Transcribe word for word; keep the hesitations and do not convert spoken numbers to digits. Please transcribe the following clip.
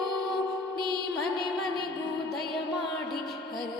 ನೀ ಮನೆ ಮನೆಗೂ ದಯಮಾಡಿ. ಹರ.